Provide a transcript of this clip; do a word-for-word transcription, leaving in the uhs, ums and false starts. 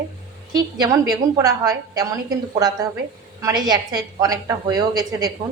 ঠিক যেমন বেগুন পোড়া হয় তেমনই কিন্তু পোড়াতে হবে। আমার এই এক সাইড অনেকটা হয়েও গেছে দেখুন।